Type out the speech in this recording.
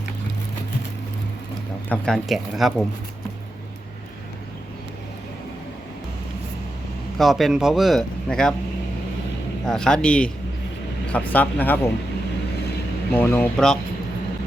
ทำการแกะนะครับผม ก็เป็น power นะครับ class D ขับ sub นะครับผม mono block.